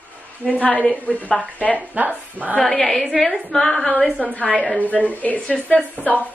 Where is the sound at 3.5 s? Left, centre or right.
Centre.